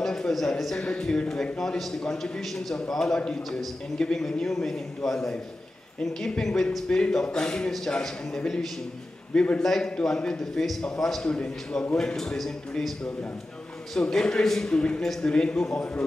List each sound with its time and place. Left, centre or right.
0.0 s a man's voice: centre
11.2 s a man's voice: centre